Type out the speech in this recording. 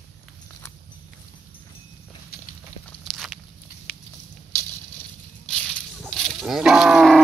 (no speech)